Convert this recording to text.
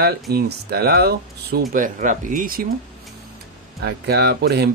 Instalado, súper rapidísimo. Acá, por ejemplo,